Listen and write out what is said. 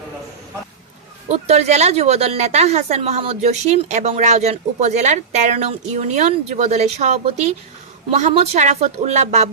উত্তর জেলা যুবদল নেতা হাসান মোহাম্মদ জসিম এবং রাউজান উপজেলার ১৩ নং ইউনিয়ন যুবদলের সভাপতি মোহাম্মদ শারাফত উল্লাহ।